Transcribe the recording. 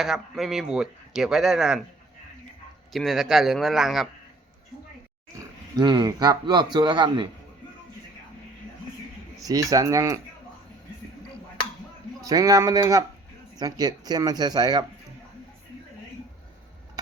ครับ ไม่มีบูดเก็บไว้ได้นาน กินในตะกร้าเหลืองด้านล่างครับ นี่ครับลวกสุกแล้วครับนี่ สีสันยัง สวยงามเหมือนเดิมครับ สังเกตเส้นมันใสๆครับ